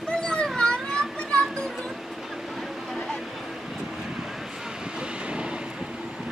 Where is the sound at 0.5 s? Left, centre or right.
Centre.